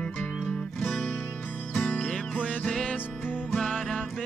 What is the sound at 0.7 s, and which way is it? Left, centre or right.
Music, centre.